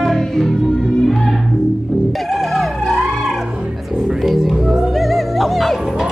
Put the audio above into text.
That's a crazy.